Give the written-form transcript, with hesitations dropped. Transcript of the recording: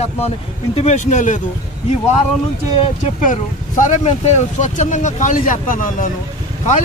చేస్తున్నామని ఇంటిమేషనే లేదు. ఈ వారం నుంచి చెప్పారు. సరే మేము స్వచ్ఛందంగా ఖాళీ చేస్తాను అన్నాను. ఖాళీ.